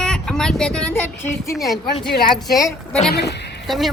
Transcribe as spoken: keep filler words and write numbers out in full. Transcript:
અમારે બે ત્રણ ઠીકથી નાનપણથી રાગ છે, બરાબર? તમે.